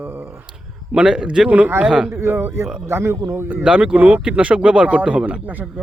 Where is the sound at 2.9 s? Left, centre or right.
Right.